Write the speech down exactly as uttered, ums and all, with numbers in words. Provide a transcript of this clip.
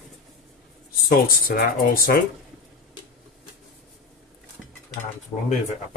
Salt to that also. And we'll move it about.